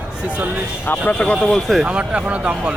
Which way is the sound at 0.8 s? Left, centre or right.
Left.